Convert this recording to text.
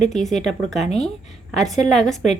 తీసేటప్పుడు కానీ అరిసెల్లాగా స్ప్రెడ్.